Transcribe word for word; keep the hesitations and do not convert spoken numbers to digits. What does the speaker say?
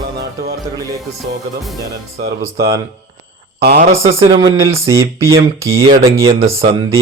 നാട്ടുവാർത്തകളിലേക്ക് സ്വാഗതം. ഞാൻ Ansar Bustan. R S എസിന് മുന്നിൽ C P M കീഴടങ്ങിയെന്ന് സന്ദീപ്.